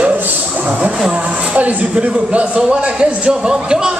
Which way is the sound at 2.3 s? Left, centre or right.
Right.